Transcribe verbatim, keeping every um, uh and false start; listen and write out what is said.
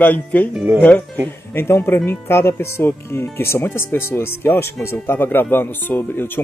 Em quem? Né? Então, para mim, cada pessoa que... Que são muitas pessoas que, ó, mas eu estava gravando sobre... Eu tinha um